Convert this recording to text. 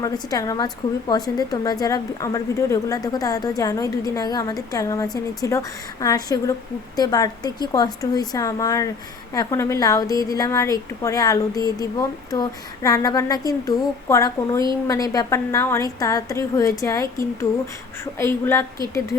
আমার কাছে ট্যাংরা মাছ খুবই পছন্দের। তোমরা যারা আমার ভিডিও রেগুলার দেখো তারা তো জানোই, দুদিন আগে আমাদের ট্যাংরা মাছ এনেছিল, আর সেগুলো কুটতে বাড়তে কি কষ্ট হয়েছে আমার। এখন আমি লাউ দিয়ে দিলাম, আর একটু পরে আলু দিয়ে দিব। তো রান্নাবান্না কিন্তু করা কোনোই মানে ব্যাপার না, অনেক তাড়াতাড়ি হয়ে যায়, কিন্তু এইগুলা কেটে ধুয়ে।